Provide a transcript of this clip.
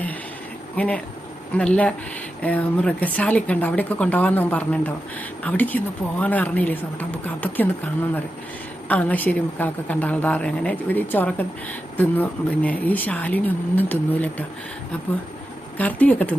ഇങ്ങനെ നല്ല മൃഗശാലയൊക്കെ ഉണ്ട്, അവിടെയൊക്കെ കൊണ്ടുപോകാമെന്ന് അവൻ പറഞ്ഞിട്ടുണ്ടാവും. അവിടേക്കൊന്ന് പോകാൻ അറിഞ്ഞില്ലേ സോമട്ടാ, നമുക്ക് അതൊക്കെ ഒന്ന് കാണണമെന്നറിയാം. ആ എന്നാൽ ശരി, നമുക്ക് അതൊക്കെ കണ്ടാൾതാറ്. അങ്ങനെ ഒരു ചോറൊക്കെ തിന്നു. പിന്നെ ഈ ശാലിനി ഒന്നും തിന്നൂല കേട്ടോ. അപ്പോൾ കാർത്തികൊക്കെ തിന്നു.